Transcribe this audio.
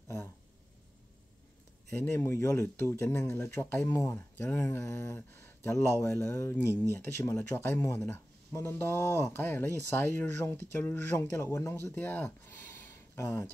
Es nej mus yuav lwm tus cov neeg lawv tso qaib muag, cov neeg, cov laus lawv nyiam nyiam tab sis mas lawv tso qaib muag ntawd na. Muaj ntau ntau qaib lawv yeej xaiv zoo zoo tib co zoo coj los ua noob xwb thiab.